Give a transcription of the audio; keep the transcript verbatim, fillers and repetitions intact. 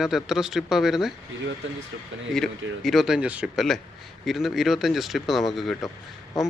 അതിനകത്ത് എത്ര സ്ട്രിപ്പാണ് വരുന്നത്? ഇരുപത്തഞ്ച് സ്ട്രിപ്പിന് ഇരു ഇരുന്നൂറ്റി എഴുപത്തി ഇരുപത്തഞ്ച് സ്ട്രിപ്പ് അല്ലേ? ഇരുന്ന് ഇരുപത്തഞ്ച് സ്ട്രിപ്പ് നമുക്ക് കിട്ടും. അപ്പം.